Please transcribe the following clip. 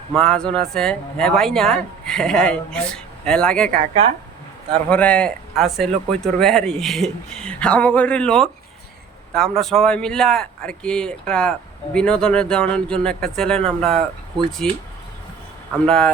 মহাজন আছে, হ্যাঁ ভাই না, হ্যাঁ লাগে কাকা। তারপরে আছে লোক কই তোর বেহারি আমাদের লোক। তা আমরা সবাই মিল্লা আর কি একটা বিনোদনের দেওয়ানোর জন্য একটা চ্যানেল আমরা খুলছি। আমরা।